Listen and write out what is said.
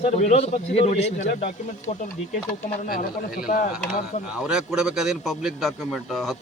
Sir, ವಿರೋಧ ಪಕ್ಷದವರಿಗೆ ಎಲ್ಲ documents ಕೊಟ್ಟರು ಡಿಕೆ ಶಿವಕುಮಾರ್ ಆರೋಪನ ಸ್ವತಃ ಕುಮಾರಸ್ವಾಮಿ. ಅವರೇ ಕೊಡಬೇಕಾದೇನು ಪಬ್ಲಿಕ್ ಡಾಕ್ಯುಮೆಂಟ್.